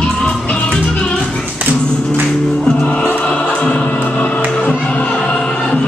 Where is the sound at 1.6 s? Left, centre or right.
Right.